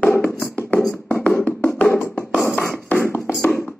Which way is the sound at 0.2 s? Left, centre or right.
Left.